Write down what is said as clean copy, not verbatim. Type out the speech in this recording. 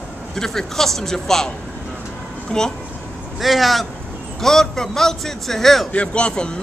The different customs you follow. Come on. They have gone from mountain to hill. They have gone from